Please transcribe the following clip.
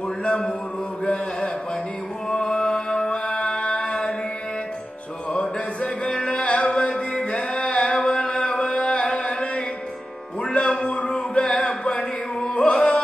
உள்ள முருக பணிவோவாரே. சோடசகணபதி தேவனவனை உள்ள முருக பணிவோ.